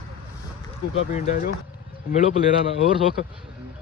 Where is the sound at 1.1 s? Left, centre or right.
Left.